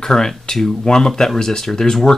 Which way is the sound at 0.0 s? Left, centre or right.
Centre.